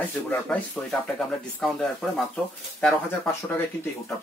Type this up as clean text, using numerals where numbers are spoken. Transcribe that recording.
Regular price. তো এটা আপনাকে আমরা ডিসকাউন্ট দেওয়ার পরে মাত্র 13,500 টাকায় কিন্তু এই হুডটা।